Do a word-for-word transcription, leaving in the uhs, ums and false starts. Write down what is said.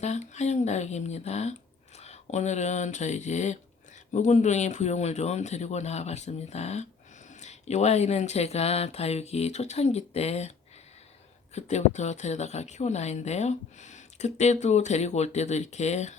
하영다육입니다. 오늘은 저희 집 묵은둥이 부용을 좀 데리고 나와봤습니다. 이 아이는 제가 다육이 초창기 때 그때부터 데려다가 키운 아이인데요. 그때도 데리고 올 때도 이렇게